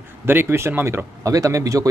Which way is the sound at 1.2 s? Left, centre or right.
Right.